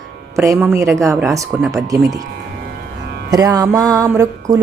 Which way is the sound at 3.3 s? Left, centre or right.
Centre.